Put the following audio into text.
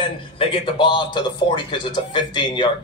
They get the ball up to the 40 because it's a 15-yard.